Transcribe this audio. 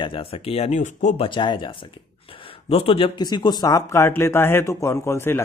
जा सके, यानी उसको बचाया जा सके। दोस्तों, जब किसी को सांप काट लेता है तो कौन कौन से